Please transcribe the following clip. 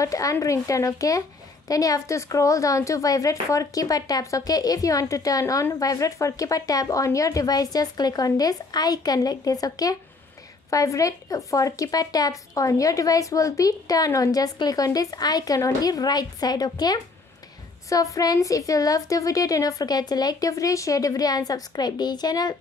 And ringtone, okay. Then you have to scroll down to vibrate for keypad taps, okay. If you want to turn on vibrate for keypad tab on your device, just click on this icon like this, okay. Vibrate for keypad tabs on your device will be turned on. Just click on this icon on the right side, okay. So friends, if you love the video, do not forget to like the video, share the video and subscribe the channel.